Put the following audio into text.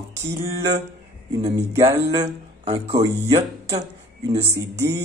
Anquille, une mygale, un coyote, une cédille.